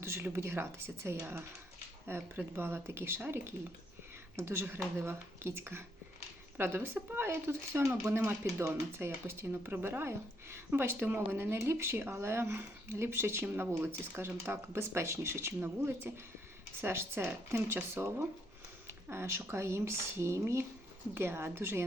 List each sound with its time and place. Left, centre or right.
0.0 s a sound: right
0.3 s a woman's voice: right
8.1 s a woman's voice: right